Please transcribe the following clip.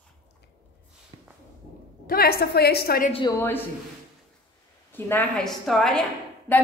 Então essa foi a história de hoje, que narra a história da